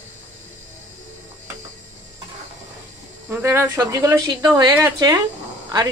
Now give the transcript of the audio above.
আমাদের সবজিগুলো সিদ্ধ হয়ে গেছে, আর।